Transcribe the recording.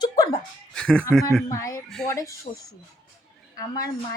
চুপ করবা। আমার মায়ের বরের শ্বশুর, আমার মা।